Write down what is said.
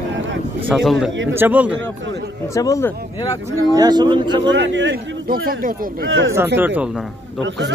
Sotildi. Necha bo'ldi? Necha bo'ldi? Yoshuli necha bo'ldi? 94 oldu. 94 oldu. 9.